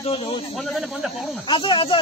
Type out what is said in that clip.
अझै।